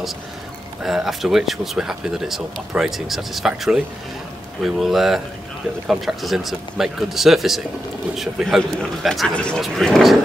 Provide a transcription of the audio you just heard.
After which, once we're happy that it's all operating satisfactorily, we will get the contractors in to make good the surfacing, which we hope will be better than it was previously.